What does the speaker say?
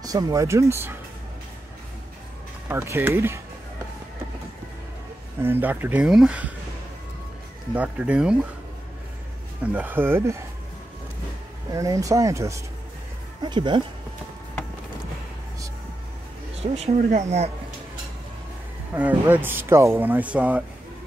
Some Legends, Arcade, and Doctor Doom, Doctor Doom, and the Hood, and a named Scientist. Not too bad. Still wish I would have gotten that Red Skull when I saw it.